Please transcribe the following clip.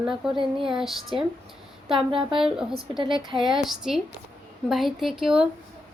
করে নিয়ে আসছে। তো আমরা আবার হসপিটালে খাইয়ে আসছি, বাহির থেকেও।